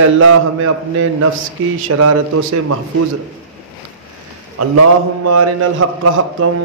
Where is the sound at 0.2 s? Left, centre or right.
Right.